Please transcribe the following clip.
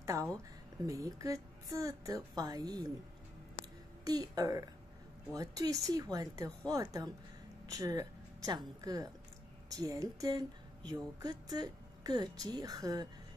到每个字的发音。第二，我最喜欢的活动是唱歌，简单有歌的歌曲和。